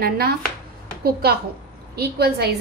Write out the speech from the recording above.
நல்லா குக் ஆகும். Equal size.